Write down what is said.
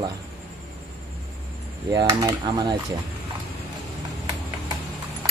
Ya main aman aja.